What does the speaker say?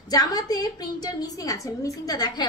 জামাতে printer missing আছে, মিসিংটা দেখাই।